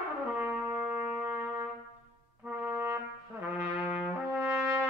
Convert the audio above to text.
(no speech)